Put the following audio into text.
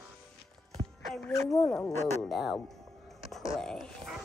I really want to load out play.